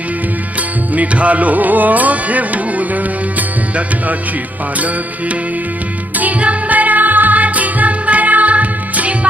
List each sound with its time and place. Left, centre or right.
0.9 s music: right
6.4 s music: right